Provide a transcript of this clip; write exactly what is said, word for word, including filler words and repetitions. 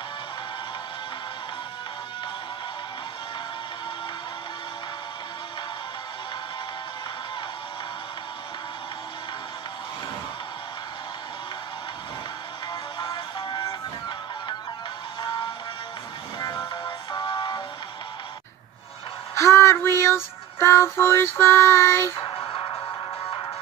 Hot Wheels Battle Force five.